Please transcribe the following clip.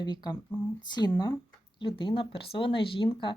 Цінна людина, персона, жінка.